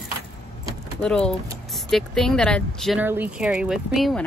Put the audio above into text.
Little stick thing that I generally carry with me when